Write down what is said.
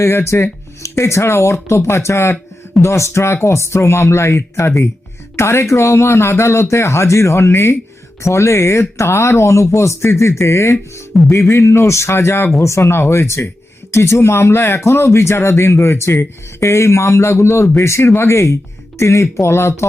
গেছে। এছাড়া অর্থ পাচার, 10 ট্রাক অস্ত্র মামলা ইত্যাদি। তারেক রহমান আদালতে হাজির হননি, ফলে তার অনুপস্থিতিতে বিভিন্ন সাজা ঘোষণা হয়েছে। কিছু মামলা এখনো বিচারাধীন রয়েছে। এই মামলাগুলোর বেশিরভাগই তিনি পলাতক।